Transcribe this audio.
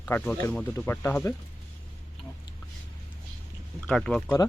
কাটওয়ার্কের মধ্যে দুপাট্টা হবে, কাটওয়ার্ক করা।